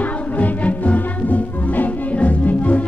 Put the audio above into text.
(no speech)